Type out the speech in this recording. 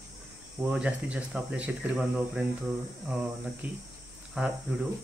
व जास्तीत जास्त आपल्या शेतकरी बांधवापर्यंत नक्की हा व्हिडिओ.